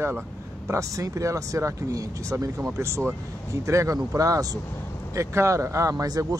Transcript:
Para sempre ela será cliente, sabendo que é uma pessoa que entrega no prazo, é cara, mas é gostoso.